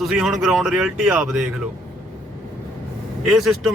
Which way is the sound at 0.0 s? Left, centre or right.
Centre.